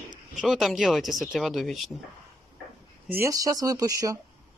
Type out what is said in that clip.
Что вы там делаете с этой водой вечно? Здесь сейчас выпущу.